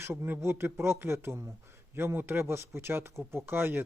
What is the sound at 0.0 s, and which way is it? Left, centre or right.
A man's voice, right.